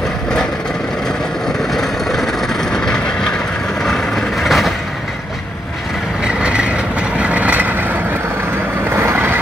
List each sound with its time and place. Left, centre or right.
1.7 s vehicle: centre
6.2 s vehicle: centre
8.9 s vehicle: right